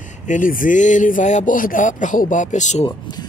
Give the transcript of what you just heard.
Ele vê, ele vai abordar para roubar a pessoa.